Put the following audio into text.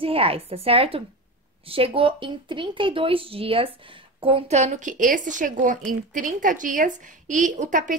Reais, tá certo? Chegou em 32 dias, contando que esse chegou em 30 dias e o tapete.